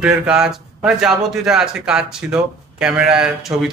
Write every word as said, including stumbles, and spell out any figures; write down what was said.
কাজ, মানে যাবতীয় যা আছে কাজ ছিল, ক্যামেরায় ছবি।